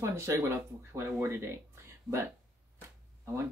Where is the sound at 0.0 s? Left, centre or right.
Right.